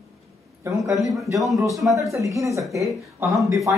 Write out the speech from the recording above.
जब हम roster method से लिख ही नहीं सकते और हम डिफाइन।